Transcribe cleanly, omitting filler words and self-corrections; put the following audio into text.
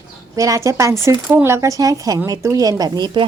เวลาเจ๊ปานซื้อกุ้งแล้วก็แช่แข็งในตู้เย็นแบบนี้เพื่อ